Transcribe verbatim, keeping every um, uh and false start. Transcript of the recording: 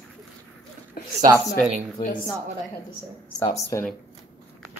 Stop That's not, spinning, please. That's not what I had to say. Stop spinning.